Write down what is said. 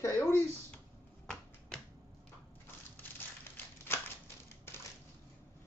Coyotes.